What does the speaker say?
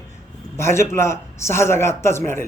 भाजपला 6 जागा आत्ताच मिळालेल्या.